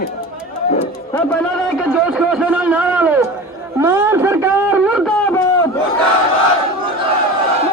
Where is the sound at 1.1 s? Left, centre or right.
Centre.